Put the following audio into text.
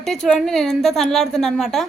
చూడండి నేను ఎంత తనలాడుతున్నాను అనమాట.